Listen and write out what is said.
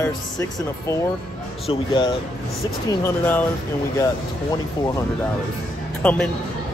6 and a 4. So we got $1,600 and we got $2,400 coming.